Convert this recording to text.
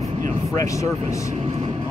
Fresh surface.